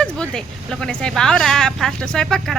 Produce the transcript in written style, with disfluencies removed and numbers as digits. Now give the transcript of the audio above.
बोलते लोकांनी, साहेब आवरा, फास्ट स्वयंपाक करा.